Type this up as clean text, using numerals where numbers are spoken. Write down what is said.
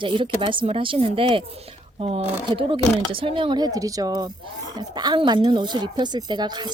이렇게 말씀을 하시는데 되도록이면 이제 설명을 해드리죠. 딱 맞는 옷을 입혔을 때가